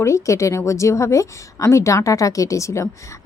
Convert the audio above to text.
করেই কেটে নেব, যেভাবে আমি ডাঁটাটা কেটেছিলাম।